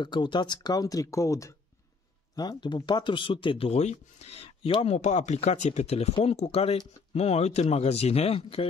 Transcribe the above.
Căutați country code. Da? După 402, eu am o aplicație pe telefon cu care mă mai uit în magazine, că